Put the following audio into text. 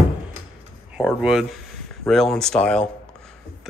Hardwood, rail and style.